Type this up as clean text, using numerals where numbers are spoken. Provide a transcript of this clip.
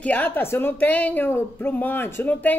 Que, ah, tá, se eu não tenho plumante, se eu não tenho.